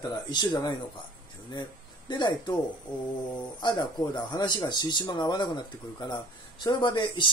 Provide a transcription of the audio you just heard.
たら一緒じゃないのかっていうね。でないと、あだこうだ話が辻褄が合わなくなってくるから、その場で一